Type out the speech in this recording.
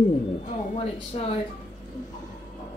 Oh, one each side.